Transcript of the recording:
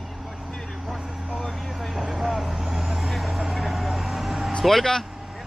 Сколько?